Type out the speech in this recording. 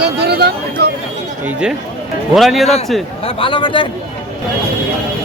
এই যে ঘোড়া নিয়ে যাচ্ছে। ভালো করে।